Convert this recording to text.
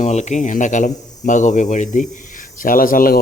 వాళ్ళకి ఎండాకాలం బాగా ఉపయోగపడుద్ది. చాలా చల్లగా.